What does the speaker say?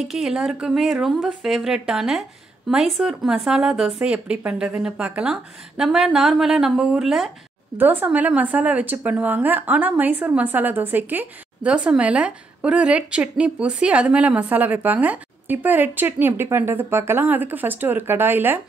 இன்னைக்கு எல்லாருக்குமே ரொம்ப ஃபேவரட்டான மைசூர் மசாலா தோசை எப்படி பண்ணுறதுன்னு பார்க்கலாம். நம்ம நார்மலாக நம்ம ஊரில் தோசை மேலே மசாலா வச்சு பண்ணுவாங்க. ஆனால் மைசூர் மசாலா தோசைக்கு தோசை மேலே ஒரு ரெட் சட்னி பூசி அது மேலே மசாலா வைப்பாங்க. இப்போ ரெட் சட்னி எப்படி பண்ணுறது பார்க்கலாம். அதுக்கு ஃபஸ்ட்டு ஒரு கடாயில்